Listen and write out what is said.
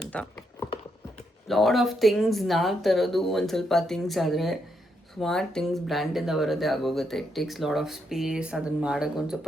ಅಂತ. Lot of things ನಾವು ತರೋದು ಒಂದು ಸ್ವಲ್ಪ ಥಿಂಗ್ಸ್ ಆದರೆ, ಸುಮಾರು ಥಿಂಗ್ಸ್ ಬ್ರ್ಯಾಂಡಿಂದ ಬರೋದೇ ಆಗೋಗುತ್ತೆ. It takes lot of space. ಅದನ್ನು ಮಾಡೋಕೆ ಒಂದು ಸ್ವಲ್ಪ.